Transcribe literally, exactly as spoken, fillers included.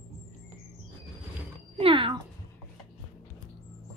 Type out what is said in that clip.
Now.